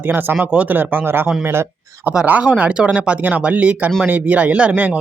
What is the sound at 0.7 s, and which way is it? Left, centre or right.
Speech, right.